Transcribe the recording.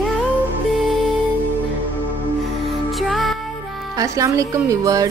अस्सलाम वालेकुम व्यूअर्स।